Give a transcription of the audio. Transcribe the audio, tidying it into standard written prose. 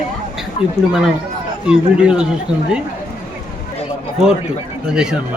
ఇప్పుడు మనం ఈ వీడియోలో చూస్తుంది కోర్టు ప్రదేశం అన్నమాట.